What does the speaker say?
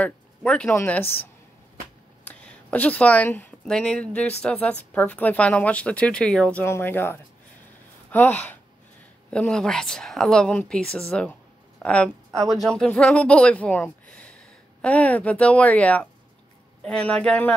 Working on this, which is fine. They needed to do stuff. That's perfectly fine. I watched the 2 2-year-olds. Oh my god. Oh, them little brats. I love them pieces though. I would jump in front of a bullet for them. But they'll wear you out. And I got